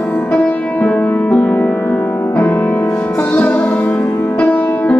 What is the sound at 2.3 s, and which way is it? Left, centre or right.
Music, centre.